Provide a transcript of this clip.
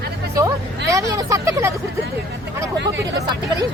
So தேவையான சத்துக்கள் அது கொடுத்துருது. ஆனால் கொக்கோபீட் அந்த சத்துக்களையும்.